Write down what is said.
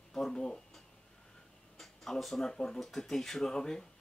পর্ব আলোচনার পরবর্তীতেই শুরু হবে।